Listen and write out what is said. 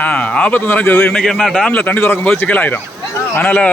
ஆபத்து நிறைஞ்சது. இன்னைக்கு என்ன டேமில் தண்ணி திறக்கும் போது சிக்கலாயிரும். அதனால்.